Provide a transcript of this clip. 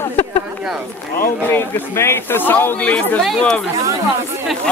Auglīgas meitas, auglīgas govis.